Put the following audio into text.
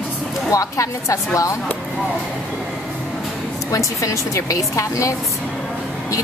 Wall cabinets as well. Once you finish with your base cabinets, you